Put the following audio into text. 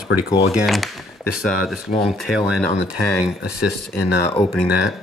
It's pretty cool. Again, this long tail end on the tang assists in opening that.